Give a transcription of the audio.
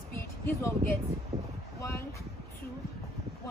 Speed, this is what we get. 1, 2, 1.